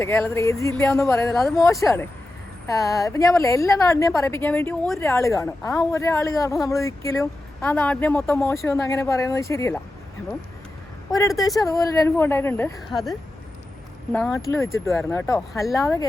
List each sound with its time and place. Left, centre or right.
0.0 s a woman's voice: centre
1.3 s speech: centre
1.5 s a woman's voice: centre
11.1 s a woman's voice: centre